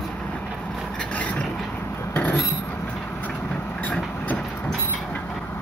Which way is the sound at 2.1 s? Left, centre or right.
Left.